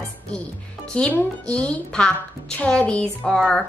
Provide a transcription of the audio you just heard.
Lee. Kim, Lee, Park, Choi, these are